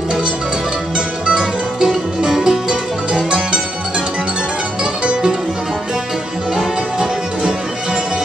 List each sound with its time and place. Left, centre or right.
0.9 s music: right
2.7 s music: right
6.5 s music: centre